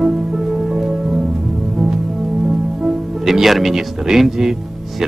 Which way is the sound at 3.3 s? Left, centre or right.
Centre.